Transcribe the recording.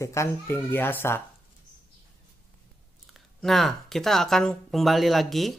Tekan ping biasa. Nah, kita akan kembali lagi.